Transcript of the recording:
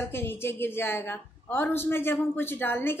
के नीचे गिर जाएगा। और उसमें जब हम कुछ डालने।